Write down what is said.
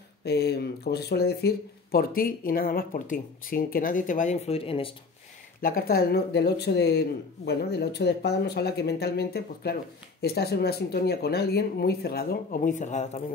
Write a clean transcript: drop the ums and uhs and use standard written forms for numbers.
Como se suele decir, por ti y nada más por ti, sin que nadie te vaya a influir en esto. La carta del 8 de, bueno, del 8 de espadas nos habla que mentalmente, pues claro, estás en una sintonía con alguien muy cerrado o muy cerrada también.